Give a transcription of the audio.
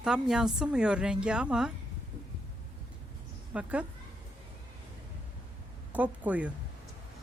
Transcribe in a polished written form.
Tam yansımıyor rengi ama bakın kopkoyu.